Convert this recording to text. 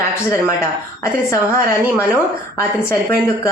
రాక్షసుడు అనమాట. అతని సంహారాన్ని మనం అతని చనిపోయేందుకు.